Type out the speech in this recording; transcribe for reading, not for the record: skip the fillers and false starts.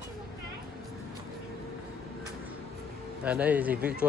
Đây dịch vụ.